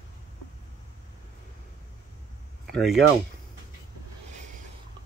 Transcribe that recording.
There you go.